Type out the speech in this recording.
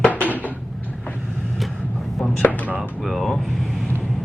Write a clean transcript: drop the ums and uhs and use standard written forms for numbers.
하룻밤 자고 나왔고요.